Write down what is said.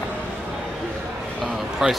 Price.